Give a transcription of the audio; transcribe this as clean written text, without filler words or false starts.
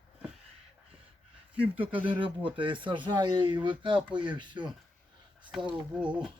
Ким только не работає, сажає і викапує все. Слава Богу.